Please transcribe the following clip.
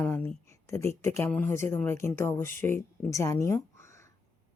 আমি। তা দেখতে কেমন হয়েছে তোমরা কিন্তু অবশ্যই জানিও।